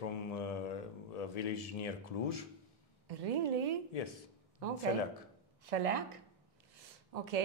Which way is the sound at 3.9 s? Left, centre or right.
Left.